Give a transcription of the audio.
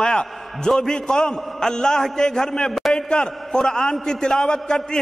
जो भी कौम अल्लाह के घर में बैठकर कुरान की तिलावत करती।